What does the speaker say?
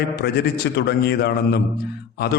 പ്രചരിച്ചു തുടങ്ങിയതാണെന്നും അത്.